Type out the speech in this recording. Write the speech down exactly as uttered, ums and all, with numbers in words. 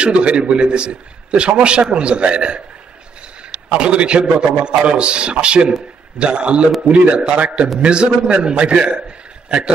শুধু খালি বলে দিছে, তো সমস্যা কোন জায়গায় না। আপনাদের খেদমত আমার আরজ, আসেন যারা আল্লাহর উলিরা, তারা একটা মেজারমেন্ট মাইফা একটা।